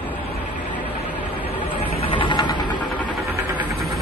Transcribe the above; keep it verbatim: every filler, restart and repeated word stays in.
(no speech)